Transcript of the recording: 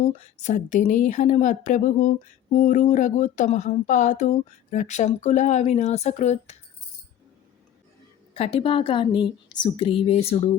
సగ్దిని హనుమత్ప్రభుః ఊరు రఘుత్తమహం పాతు రక్షం కుల వినాశకృత్. కటిభాగాన్ని సుగ్రీవేశుడు.